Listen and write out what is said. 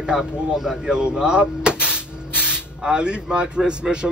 I pull on that yellow knob. I leave my transmission.